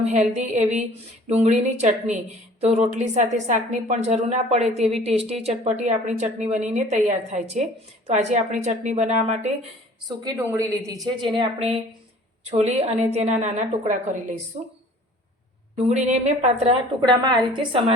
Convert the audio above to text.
Healthy એવી ડુંગળીની ચટણી. તો રોટલી સાથે શાકની પણ જરૂર ના પડે તેવી ટેસ્ટી ચટપટી આપણી ચટણી બનીને તૈયાર થાય છે. તો આજે આપણે ચટણી બનાવવા માટે સૂકી ડુંગળી લીધી છે, જેને આપણે છોલી અને તેના નાના ટુકડા કરી લઈશું. ડુંગળીને મેં પાતળા ટુકડામાં આ રીતે સમારી.